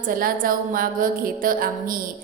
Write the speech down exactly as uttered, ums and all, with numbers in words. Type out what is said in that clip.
चला जाऊ माग घेत आम्ही.